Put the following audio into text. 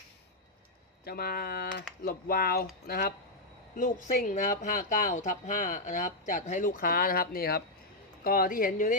จะมาหลบวาล์วนะครับ ลูกซิ่งนะครับ59/5นะครับ จัดให้ลูกค้านะครับนี่ครับ ก็ที่เห็นอยู่นี่